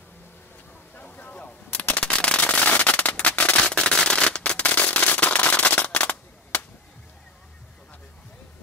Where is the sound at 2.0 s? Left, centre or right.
Left.